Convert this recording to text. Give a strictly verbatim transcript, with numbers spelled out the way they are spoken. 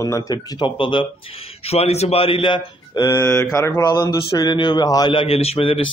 Tepki topladı. Şu an itibariyle e, karakola alındığı söyleniyor ve hala gelişmeleri.